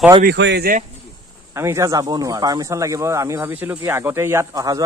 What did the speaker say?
বিষয় এই যে আমি এতিয়া যাব নোৱাৰো, পাৰ্মিশ্যন লাগিব। আমি ভাবিছিলো কি আগতে ইয়াত অহা যোৱা।